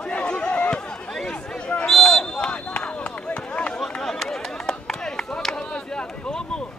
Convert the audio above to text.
Sobe, rapaziada, vamos!